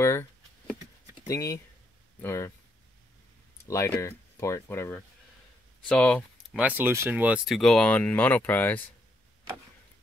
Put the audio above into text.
Thingy or lighter port, whatever. So my solution was to go on Monoprice.